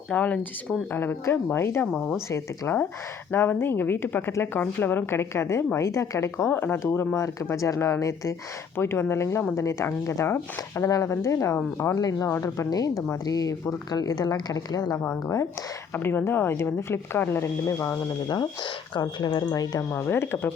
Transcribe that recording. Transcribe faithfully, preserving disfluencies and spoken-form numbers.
நாலஞ்சு ஸ்பூன் அளவுக்கு மைதா மாவும் சேர்த்துக்கலாம். நான் வந்து எங்கள் வீட்டு பக்கத்தில் கார்ன்ஃப்ளவரும் கிடைக்காது, மைதா கிடைக்கும். ஆனால் தூரமாக இருக்குது பஜார். நான் நேற்று போயிட்டு வந்தேன் இல்லைங்களா, முந்த நேற்று அங்கே தான். அதனால் வந்து நான் ஆன்லைனில் ஆர்டர் பண்ணி இந்த மாதிரி பொருட்கள் எதெல்லாம் கிடைக்கல அதெல்லாம் வாங்குவேன். அப்படி வந்து இது வந்து ஃப்ளிப்கார்ட்டில் ரெண்டுமே வாங்கினது தான், கார்ன்ஃப்ளவர், மைதா மாவு. அதுக்கப்புறம்.